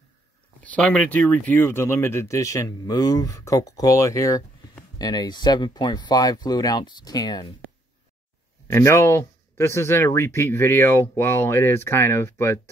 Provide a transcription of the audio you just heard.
So I'm going to do a review of the limited edition MÜV Coca-Cola here in a 7.5 fluid ounce can. And no, this isn't a repeat video. Well, it is kind of, but